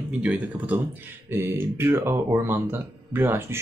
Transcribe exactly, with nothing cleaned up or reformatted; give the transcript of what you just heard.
Videoyu da kapatalım. Ee, bir ormanda bir ağaç.